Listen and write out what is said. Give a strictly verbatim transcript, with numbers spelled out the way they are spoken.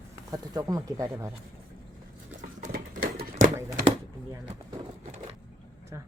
버터 조금만 기다려봐라. 잠깐만, 이거 하나 줄게. 미안하다. 자.